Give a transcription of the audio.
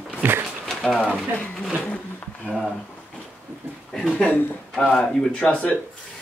And then you would truss it.